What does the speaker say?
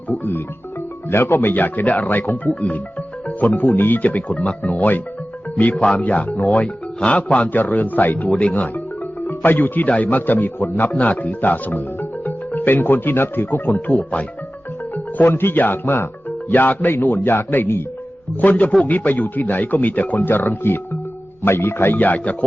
ผู้อื่น แล้วก็ไม่อยากจะได้อะไรของผู้อื่น คนผู้นี้จะเป็นคนมักน้อย มีความอยากน้อย หาความเจริญใส่ตัวได้ง่าย ไปอยู่ที่ใดมักจะมีคนนับหน้าถือตาเสมอ เป็นคนที่นับถือของคนทั่วไป คนที่อยากมาก อยากได้โน่นอยากได้นี่ คนจะพวกนี้ไปอยู่ที่ไหนก็มีแต่คนจะรังเกียจ ไม่มีใครอยากจะคบ